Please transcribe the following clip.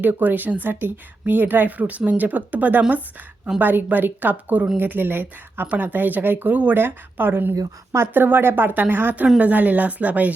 डेकोरेशनसाठी मी हे ड्रायफ्रूट्स म्हणजे फक्त बदामच बारीक बारीक काप करून घेतलेले आहेत. आपण आता ह्याच्या काही करू, वड्या पाडून घेऊ. मात्र वड्या पाडताना हा थंड झालेला असला पाहिजे.